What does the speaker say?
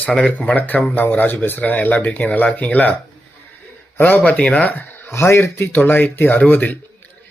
அனைவருக்கும் வணக்கம். நான் உங்க ராஜு பேசுகிறேன். எல்லாம் எப்படி இருக்கீங்க? நல்லா இருக்கீங்களா? அதாவது பார்த்தீங்கன்னா 1960இல்.